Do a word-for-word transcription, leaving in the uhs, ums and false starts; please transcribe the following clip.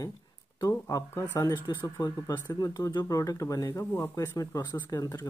तो आपका सांद्र H two S O four की उपस्थिति में तो जो प्रोडक्ट बनेगा वो आपका स्मिथ प्रोसेस के अंतर्गत।